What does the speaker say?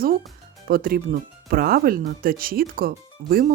Звук потрібно правильно та чітко вимовити.